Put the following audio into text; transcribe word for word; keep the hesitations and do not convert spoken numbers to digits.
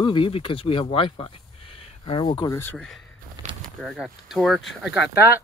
Movie because we have Wi-Fi. All right, we'll go this way. There, I got the torch. I got that.